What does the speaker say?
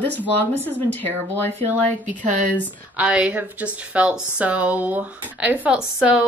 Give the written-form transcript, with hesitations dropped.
This Vlogmas has been terrible, I feel like, because I have just felt so, I felt so